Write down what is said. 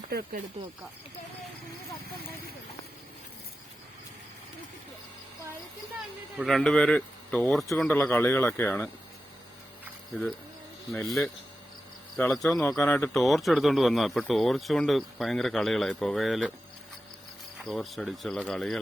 ഒക്കെ എടുത്ത് വെക്കാം. ഇവിടെ രണ്ടുപേര് ടോർച്ച് കൊണ്ടുള്ള കളികളൊക്കെയാണ്. ഇത് നെല്ല് തിളച്ചോ നോക്കാനായിട്ട് ടോർച്ച് എടുത്തോണ്ട് വന്നതാ. ഇപ്പൊ ടോർച്ച് കൊണ്ട് ഭയങ്കര കളികളായി. പുകയില് ടോർച്ച് അടിച്ചുള്ള കളികൾ.